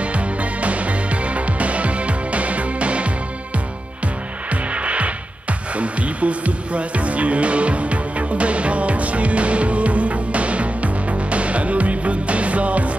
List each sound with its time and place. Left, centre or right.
0.0 s music: right
4.5 s music: right